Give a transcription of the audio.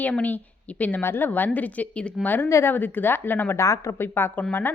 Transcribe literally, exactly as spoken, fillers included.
அம்மணி, இப்போ இந்த மாதிரிலாம் வந்துருச்சு, இதுக்கு மருந்து ஏதாவது இருக்குதா, இல்லை நம்ம டாக்டரை போய் பார்க்கணுமான்னா?